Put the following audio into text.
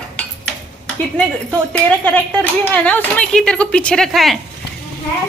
कितने तो तेरा करेक्टर भी है ना उसमें कि तेरे को पीछे रखा है?